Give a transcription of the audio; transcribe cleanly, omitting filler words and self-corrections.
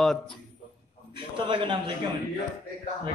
तपाईँको नाम चाहिँ के हो?